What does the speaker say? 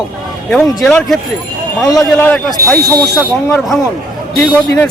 এবং জেলার ক্ষেত্রে মালদা জেলার একটা স্থায়ী সমস্যা গঙ্গার ভাঙন, দীর্ঘদিনের।